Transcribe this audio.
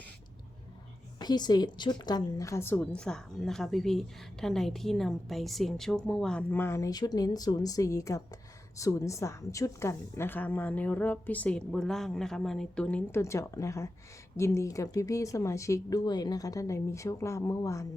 พิเศษชุดกันนะคะ 03 นะคะพี่ๆท่านใดที่นำไปเสี่ยงโชคเมื่อวานมาในชุดเน้น 04 กับ 03 ชุดกันนะคะ มาในรอบพิเศษบนล่างนะคะ มาในตัวเน้นตัวเจาะนะคะ ยินดีกับพี่ๆสมาชิกด้วยนะคะ ท่านใดมีโชคลาภเมื่อวาน